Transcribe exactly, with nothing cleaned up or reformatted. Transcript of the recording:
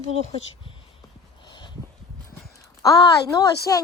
Було хоч. Ай, ну, Сень.